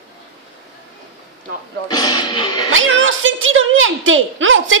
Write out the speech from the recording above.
No, no. Ma io non ho sentito niente! Non ho sentito.